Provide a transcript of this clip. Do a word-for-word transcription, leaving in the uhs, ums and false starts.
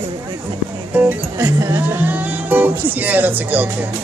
Yeah, that's a girl cat.